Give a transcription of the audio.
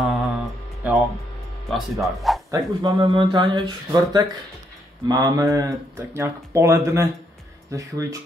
A jo, to asi tak. Tak už máme momentálně čtvrtek, máme tak nějak poledne, za chviličku.